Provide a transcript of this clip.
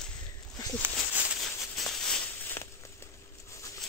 Пошли.